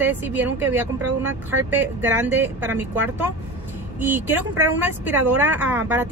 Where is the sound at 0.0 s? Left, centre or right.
Centre.